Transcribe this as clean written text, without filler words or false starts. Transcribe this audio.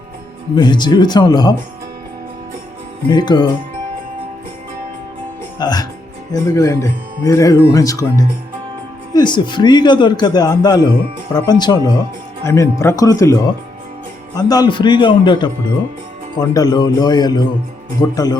మీ జీవితంలో మీకు ఎందుకులేండి, మీరే ఊహించుకోండి. ఫ్రీగా దొరికే అందాలు ప్రపంచంలో, I mean ప్రకృతిలో అందాలు ఫ్రీగా ఉండేటప్పుడు కొండలు, లోయలు, గుట్టలు.